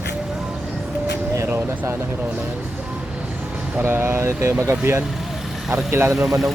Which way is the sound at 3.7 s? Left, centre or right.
Right.